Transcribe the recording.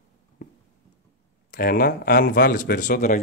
Ένα. Αν βάλεις περισσότερα.